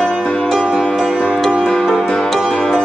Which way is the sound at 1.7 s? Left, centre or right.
Centre.